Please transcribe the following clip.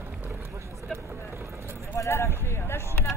On va la lâcher. Lâchez-la.